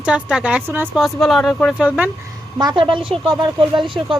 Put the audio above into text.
টাকা। As soon as possible order করে ফেলবেন। মাথার বালিশের কভার, কোল বালিশের কভার।